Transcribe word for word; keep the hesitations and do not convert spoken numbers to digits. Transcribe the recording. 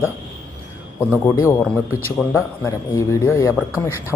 ഒന്നുകൂടി ഓർമ്മിപ്പിച്ചുകൊണ്ട് അന്നേരം ഈ വീഡിയോ ഏവർക്കും ഇഷ്ടം.